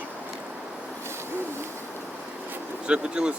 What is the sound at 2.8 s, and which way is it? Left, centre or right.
Speech, centre.